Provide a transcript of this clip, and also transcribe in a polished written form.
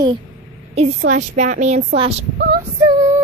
Izzy slash Batman slash awesome.